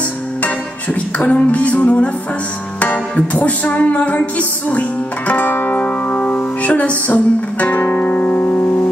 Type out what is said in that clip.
Je lui colle un bisou dans la face. Le prochain marin qui sourit, je l'assomme.